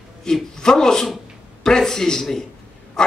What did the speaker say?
I vrlo su precizni.